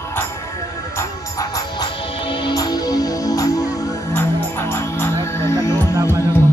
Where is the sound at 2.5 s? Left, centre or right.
Left.